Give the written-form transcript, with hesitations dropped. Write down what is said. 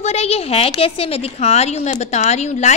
है ये है कैसे, मैं दिखा रही हूँ, मैं बता रही हूँ।